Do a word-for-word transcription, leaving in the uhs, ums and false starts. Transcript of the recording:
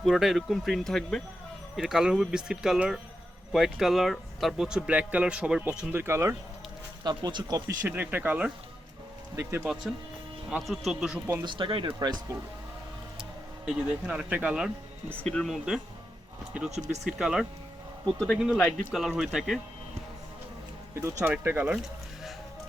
পুরোটা এরকম প্রিন্ট থাকবে। এটা কালার হবে biscuit colour, white colour, তারপর হচ্ছে ব্ল্যাক কালার, সবার পছন্দের কালার। তারপর হচ্ছে কপি শেডের একটা কালার দেখতে পাচ্ছেন। মাত্র চোদ্দোশো পঞ্চাশ টাকা এটার প্রাইস পড়বে। এই যে দেখেন আরেকটা কালার বিস্কিটের মধ্যে, এটা হচ্ছে বিস্কিট কালার। প্রত্যেকটা কিন্তু light deep colour হয়ে থাকে। এটা হচ্ছে আরেকটা কালার।